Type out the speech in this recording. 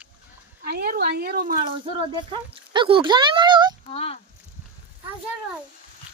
અહીંયારો માળો સરો દેખાય. એ ઘોઘરા નહીં મળે હોય. હા. હા.